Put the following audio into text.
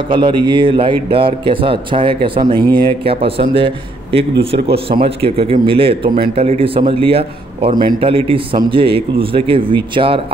Colour, ये light dark, कैसा अच्छा है कैसा नहीं है, क्या पसंद है, एक दूसरे को समझ के, क्योंकि मिले तो मेंटालिटी समझ लिया और मेंटालिटी समझे, एक दूसरे के विचार।